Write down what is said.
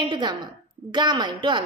Into gamma, gamma into alpha.